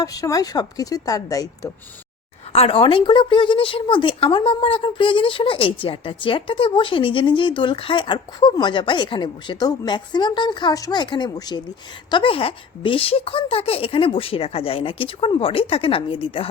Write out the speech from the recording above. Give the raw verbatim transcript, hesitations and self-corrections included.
সময় সব কিছু তার দায়িত্ব। আর অনেকগুলো প্রিয় জিনিসের মধ্যে আমার মাম্মার এখন প্রিয় জিনিস হলো এই চেয়ারটা। চেয়ারটাতে বসে নিজে নিজেই দোল খায় আর খুব মজা পায় এখানে বসে। তো ম্যাক্সিমাম টাইম খাওয়ার সময় এখানে বসিয়ে দিই। তবে হ্যাঁ, বেশিক্ষণ তাকে এখানে বসিয়ে রাখা যায় না, কিছুক্ষণ পরেই তাকে নামিয়ে দিতে হয়।